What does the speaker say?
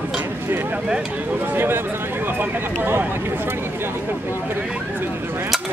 Yeah, but that was you were holding up a lot. Like he was trying to get you down, you couldn't turn it around.